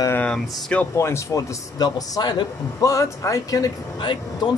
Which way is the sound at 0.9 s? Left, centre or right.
Left.